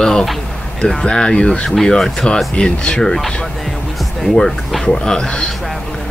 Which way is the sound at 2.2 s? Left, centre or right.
Centre.